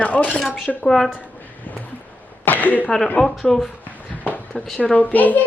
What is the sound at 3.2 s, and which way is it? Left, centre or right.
Speech, left.